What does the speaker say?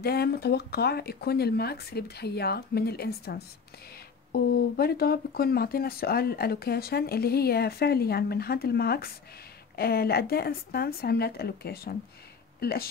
إيه متوقع يكون ال max اللي بدها اياه من ال instance. وبرضه بيكون معطينا السؤال ال allocation اللي هي فعليا من هذا ال max لقد إيه instance عملت allocation.